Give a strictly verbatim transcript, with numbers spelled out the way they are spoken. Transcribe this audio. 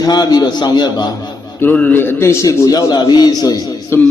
ထားပြီးတော့ဆောင်ရွက်ပါ။သူတို့တွေအသင့်ရှေ့ကိုရောက်လာပြီဆိုရင်။